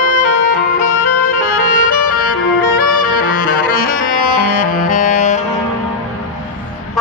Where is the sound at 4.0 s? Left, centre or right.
Left.